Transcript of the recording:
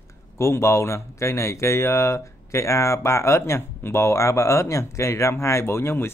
Của con bồ nè, cây này cây A3S nha, bồ A3S nha, cây RAM 2 bộ nhớ 16.